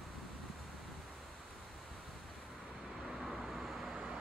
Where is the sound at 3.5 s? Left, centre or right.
Centre.